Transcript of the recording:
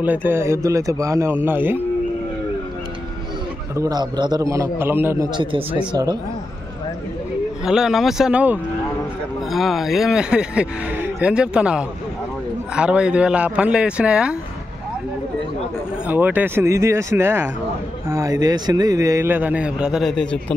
అయితే ఎద్దులు అయితే బాగానే ఉన్నాయి. ఇక్కడ కూడా ఆ బ్రదర్ మన పలమనేరు నుంచి తీసుకొస్తాడు. హలో నమస్తే. నువ్వు ఏం చెప్తున్నావు? 65,000. పనులు వేసినాయా? ఒకటి వేసింది, ఇది వేసిందా? ఇది వేసింది, ఇది వేయలేదని బ్రదర్ అయితే చెప్తున్నా.